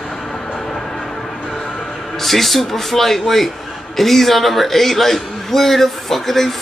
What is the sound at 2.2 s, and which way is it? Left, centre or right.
A man's voice, centre.